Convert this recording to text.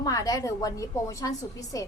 มาได้เลยวันนี้โปรโมชั่นสุดพิเศษ